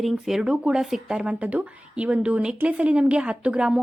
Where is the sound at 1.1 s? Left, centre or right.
Right.